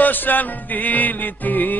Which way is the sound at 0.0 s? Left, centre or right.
Left.